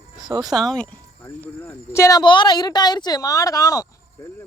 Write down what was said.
So சாமி. சரி, நான் போகிறேன், இருட்டாயிருச்சு, மாடை காணோம்.